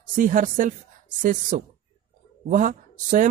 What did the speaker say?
She herself says so, वह स्वयं।